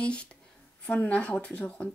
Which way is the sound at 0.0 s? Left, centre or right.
Centre.